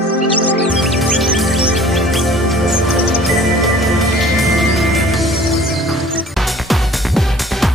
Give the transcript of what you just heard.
(no speech)